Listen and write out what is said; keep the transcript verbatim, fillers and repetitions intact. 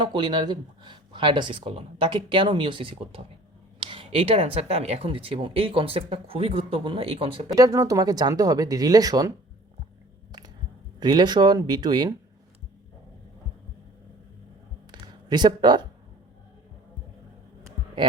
Cholinergic mydriasis করলো না, তাকে কেন মিওসিসই করতে হবে? এইটার অ্যান্সারটা আমি এখন দিচ্ছি এবং এই কনসেপ্টটা খুবই গুরুত্বপূর্ণ। এই কনসেপ্ট, এটার জন্য তোমাকে জানতে হবে the relation relation between receptor.